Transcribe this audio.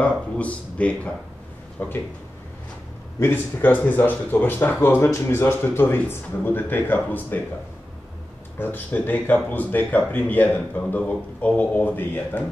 Plus dk. Ok. Vidjet ćete kasnije zašto je to baš tako označeno i zašto je to vic, da bude TK plus DK. Zato što je DK plus DK prim 1, pa onda ovo ovde 1.